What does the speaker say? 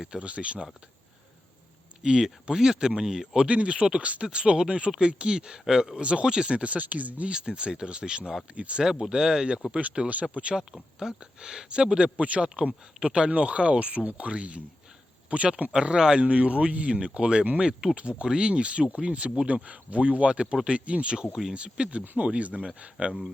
Терористичний акт. І повірте мені, 1% з того 1%, який захоче здійснити, все ж таки здійснить цей терористичний акт. І це буде, як ви пишете, лише початком. Так? Це буде початком тотального хаосу в Україні. Початком реальної руїни, коли ми тут в Україні, всі українці, будемо воювати проти інших українців під, ну, різними.